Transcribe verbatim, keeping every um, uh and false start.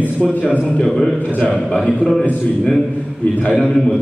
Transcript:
스포티한 성격을 가장 많이 끌어낼 수 있는 이 다이나믹.